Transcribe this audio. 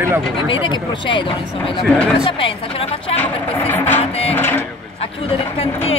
Vede che procedono insomma i lavori. Cosa pensa? Ce la facciamo per quest'estate a chiudere il cantiere?